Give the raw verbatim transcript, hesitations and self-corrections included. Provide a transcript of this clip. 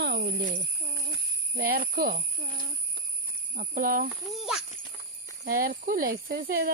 ആവൂലേ? വേർക്കോ? അപ്പളോ വേർക്കൂല? എക്സസൈസ് ചെയ്താ.